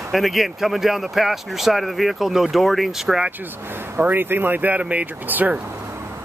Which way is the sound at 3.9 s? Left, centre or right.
Right.